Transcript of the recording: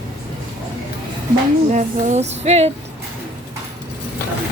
Bangus. Bangus feet.